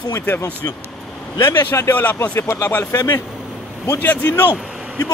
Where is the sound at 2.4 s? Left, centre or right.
Left.